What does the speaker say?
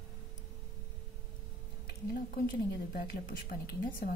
ஓகேங்களா? கொஞ்சம் நீங்கள் இது பேக்கில் புஷ் பண்ணிக்கிங்க. ஸோ.